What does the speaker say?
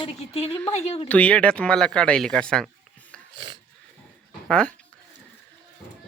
किती माझ्या. तू येड्यात मला काढायली का सांग? हा.